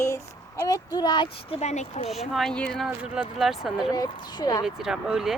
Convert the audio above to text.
Evet, Duru açtı, ben ekiyorum. Şu an yerini hazırladılar sanırım. Evet, şura. Evet İrem öyle.